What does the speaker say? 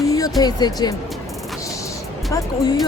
Uyuyor teyzeciğim. Şş, bak uyuyor.